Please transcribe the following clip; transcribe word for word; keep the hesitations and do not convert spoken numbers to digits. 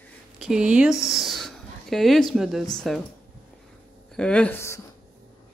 Que isso? Que isso, meu Deus do céu? Que isso?